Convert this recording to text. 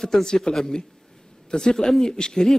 التنسيق الأمني. التنسيق الأمني إشكالية.